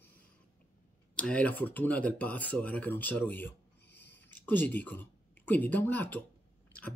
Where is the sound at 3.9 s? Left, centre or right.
Left.